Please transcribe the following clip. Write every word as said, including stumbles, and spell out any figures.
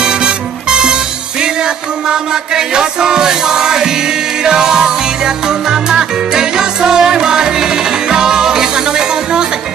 Dile a tu mamá que yo soy guajiro. Dile a tu mamá que yo soy guajiro. Vieja no me conoce.